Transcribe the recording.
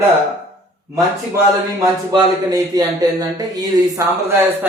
మంచి బాలుని మంచి బాలిక నీతి అంటే ఏంటంటే ఈ సాంప్రదాయ.